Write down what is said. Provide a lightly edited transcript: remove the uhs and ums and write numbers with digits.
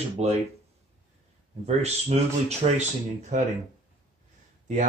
Blade and very smoothly tracing and cutting the